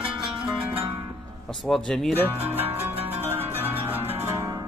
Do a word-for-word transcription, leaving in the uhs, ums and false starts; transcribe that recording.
أصوات جميلة.